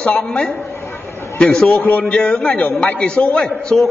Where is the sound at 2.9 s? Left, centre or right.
Centre.